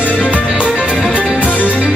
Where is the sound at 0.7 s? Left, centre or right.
Centre.